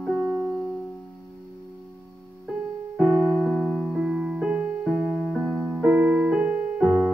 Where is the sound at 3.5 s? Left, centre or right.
Centre.